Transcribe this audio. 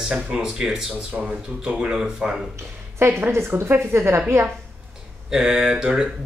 Sempre uno scherzo, insomma, in tutto quello che fanno. Senti Francesco, tu fai fisioterapia?